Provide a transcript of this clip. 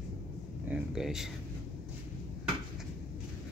Ayan guys.